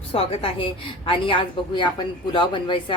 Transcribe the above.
स्वागत आहे. आणि आज बघूया आपण पुलाव बनवायचा.